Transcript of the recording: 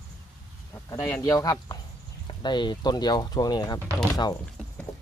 ครับก็ได้อันเดียวครับ ได้ต้นเดียวช่วงนี้ครับช่วงเช้า